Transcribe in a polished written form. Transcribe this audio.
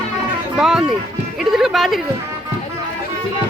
బాగుంది. ఇటు తిరుగు, బాగా తిరుగు.